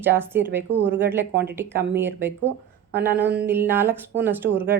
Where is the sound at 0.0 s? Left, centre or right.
Centre.